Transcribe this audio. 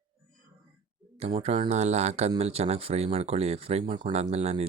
Tomato ಹಣ್ಣು ಎಲ್ಲ ಹಾಕಾದ್ಮೇಲೆ ಚೆನ್ನಾಗಿ ಫ್ರೈ ಮಾಡ್ಕೊಳ್ಳಿ. ಫ್ರೈ ಮಾಡ್ಕೊಂಡಾದ್ಮೇಲೆ ನಾನು.